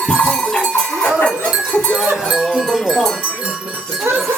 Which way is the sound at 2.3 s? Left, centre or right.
Centre.